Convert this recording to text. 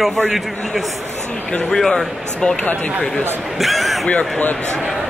Of our YouTube videos. Because we are small content creators. We are plebs.